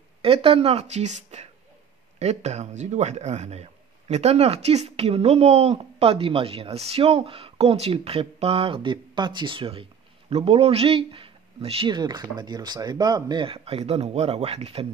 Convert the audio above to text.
Est un artiste, est un، نزيدو واحد un هنايا، est un artiste qui ne manque pas d'imagination quand il prépare des pâtisseries. Le boulanger ماشي غير الخدمة ديالو صعيبة، mais أيضا هو راه واحد الفنان.